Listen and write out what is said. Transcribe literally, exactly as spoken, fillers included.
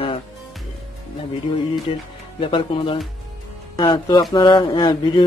Video এডিটের ব্যাপারে কোনো ধরনের, তো আপনারা ভিডিও।